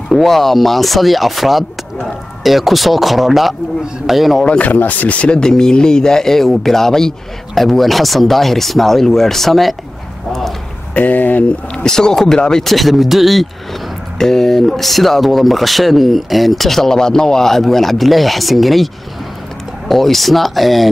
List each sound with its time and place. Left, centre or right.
0.1 s speech: centre
4.5 s speech: left; by 9.8 s centre
11.0 s speech: left
11.7 s speech: centre
19.9 s speech: centre